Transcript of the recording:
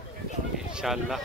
इंशाअल्लाह।